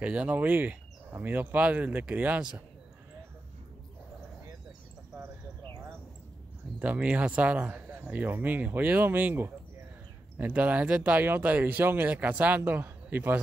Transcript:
Que ya no vive, a mis dos padres de crianza. Ahí está mi hija Sara y Domingo. Hoy es domingo. Mientras la gente está viendo televisión y descansando y pasando.